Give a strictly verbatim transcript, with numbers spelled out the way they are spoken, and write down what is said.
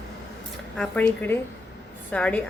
आपण इकडे साडे.